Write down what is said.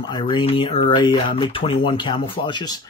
Iranian or a MiG-21 camouflages.